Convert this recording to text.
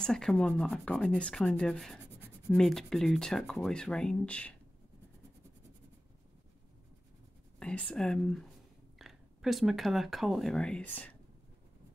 Second one that I've got in this kind of mid-blue turquoise range is Prismacolor Col-Erase.